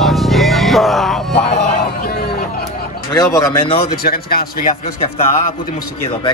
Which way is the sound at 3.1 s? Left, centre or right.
Centre.